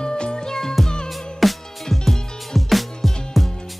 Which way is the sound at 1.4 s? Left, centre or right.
Centre.